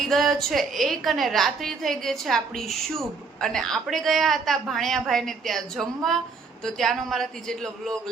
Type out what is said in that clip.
ગયો છે 1 અને રાત્રિ થઈ ગઈ છે આપણી શુભ. અને આપણે ગયા હતા ભાણિયાભાઈને ત્યાં જમવા, તો ત્યાંનો મારાથી જેટલો વ્લોગ.